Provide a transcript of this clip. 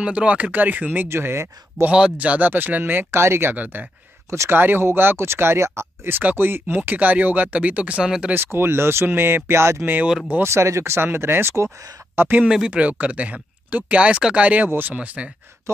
मित्रों, आखिरकार ह्यूमिक जो है बहुत ज़्यादा प्रचलन में है, कार्य क्या करता है? कुछ कार्य होगा, कुछ कार्य इसका कोई मुख्य कार्य होगा, तभी तो किसान मित्र इसको लहसुन में, प्याज में और बहुत सारे जो किसान मित्र हैं इसको अफीम में भी प्रयोग करते हैं। तो क्या इसका कार्य है वो समझते हैं। तो